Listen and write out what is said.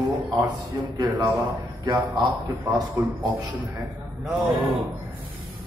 RCM के अलावा क्या आपके पास कोई ऑप्शन है? No.